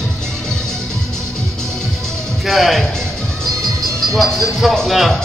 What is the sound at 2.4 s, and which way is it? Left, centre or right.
Speech, centre.